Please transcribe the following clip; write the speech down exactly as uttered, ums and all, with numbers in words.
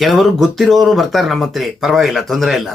ಕೆಲವರು ಗೊತ್ತಿರೋರು ಬರ್ತಾರೆ ನಮ್ಮ ಹತ್ರ, ಪರವಾಗಿಲ್ಲ, ತೊಂದರೆ ಇಲ್ಲ.